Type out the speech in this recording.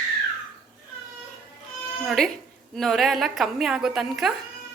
ನೋಡಿ, ನೊರೆ ಎಲ್ಲ ಕಮ್ಮಿ ಆಗೋ ತನಕ.